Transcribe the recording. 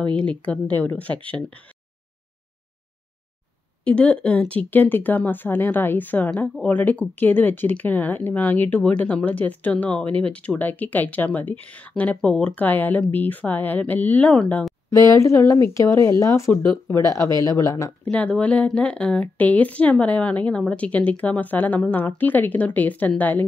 ഈ ലിക്കറിന്റെ ഒരു സെക്ഷൻ. ഇത് ചിക്കൻ തിക്ക മസാലയും റൈസുമാണ്. ഓൾറെഡി കുക്ക് ചെയ്ത് വെച്ചിരിക്കുന്നതാണ്. ഇനി വാങ്ങിയിട്ട് പോയിട്ട് നമ്മൾ ജസ്റ്റ് ഒന്ന് ഓവനിൽ വെച്ച് ചൂടാക്കി കഴിച്ചാൽ മതി. അങ്ങനെ പോർക്കായാലും ബീഫായാലും എല്ലാം ഉണ്ടാകും. വേൾഡിലുള്ള മിക്കവാറും എല്ലാ ഫുഡും ഇവിടെ അവൈലബിൾ ആണ്. പിന്നെ അതുപോലെ തന്നെ ടേസ്റ്റ് ഞാൻ പറയുവാണെങ്കിൽ നമ്മുടെ ചിക്കൻ തിക്ക മസാല നമ്മൾ നാട്ടിൽ കഴിക്കുന്ന ഒരു ടേസ്റ്റ് എന്തായാലും.